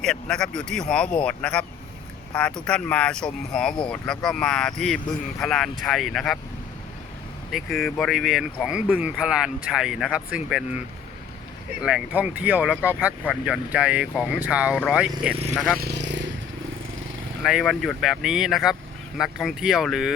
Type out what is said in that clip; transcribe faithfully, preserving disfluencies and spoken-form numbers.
เอ็ดนะครับอยู่ที่หอโหวดนะครับ พาทุกท่านมาชมหอโหวดแล้วก็มาที่บึงพลาญชัยนะครับ นี่คือบริเวณของบึงพลาญชัยนะครับ ซึ่งเป็น แหล่งท่องเที่ยวแล้วก็พักผ่อนหย่อนใจของชาวร้อยเอ็ดนะครับ ในวันหยุดแบบนี้นะครับ นักท่องเที่ยวหรือ